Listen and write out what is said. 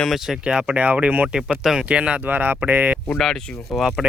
એમ છે કે આપણે આવડી મોટી પતંગ કેના દ્વારા આપણે ઉડાડશું. તો આપણે.